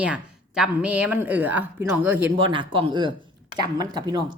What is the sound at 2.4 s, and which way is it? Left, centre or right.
A woman's voice, right.